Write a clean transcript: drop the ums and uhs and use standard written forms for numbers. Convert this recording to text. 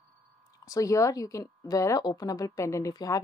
So here you can wear a openable pendant. If you have